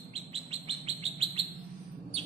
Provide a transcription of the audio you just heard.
(no speech)